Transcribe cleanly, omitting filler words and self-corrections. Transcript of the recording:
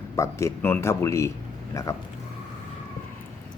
ปากเกร็ดนนทบุรีนะครับ